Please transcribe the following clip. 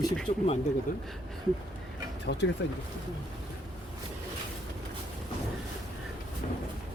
50 조금 안 되거든. 저쪽에서 이제.